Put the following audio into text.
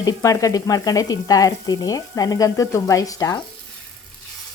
Drip ಮಾಡ್ಕೊಂಡು drip ಮಾಡ್ಕೊಂಡೇ ತಿಂತಾ ಇರ್ತೀನಿ. ನನಗಂತೂ ತುಂಬ ಇಷ್ಟ.